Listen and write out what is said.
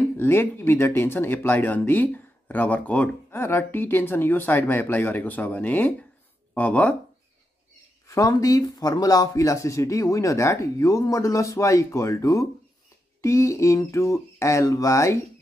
Let be the tension applied on the rubber cord. Raw T tension यो साइडमा apply गरेको छ भने अब from the formula of elasticity we know that Young modulus Y equal to T into L by।